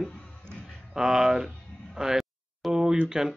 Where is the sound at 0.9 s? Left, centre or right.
Centre.